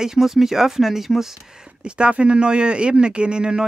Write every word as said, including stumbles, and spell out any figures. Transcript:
Ich muss mich öffnen, ich muss, ich darf in eine neue Ebene gehen, in eine neue